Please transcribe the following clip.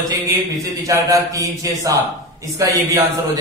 बचेंगे, फिर से 3 4 8 3 6 7, इसका ये भी आंसर हो जाएगा।